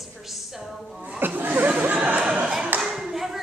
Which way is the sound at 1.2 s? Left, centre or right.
Right.